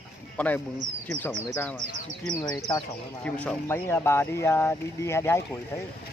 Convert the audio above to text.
Con này chim sổng người ta mà. Chim người ta sổng mà. Chim sổng. Mấy bà đi hái củi thấy.